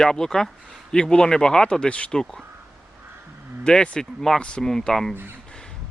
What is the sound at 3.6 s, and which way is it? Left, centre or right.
Speech, left.